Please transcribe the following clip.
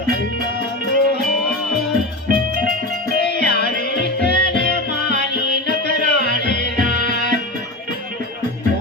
આવી છે રે મારી નખરાળી.